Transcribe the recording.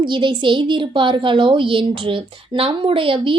இதை செய்திருப்பார்களோ என்று. நம்முடைய.